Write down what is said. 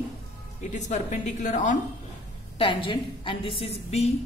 It is perpendicular on tangent, and this is B.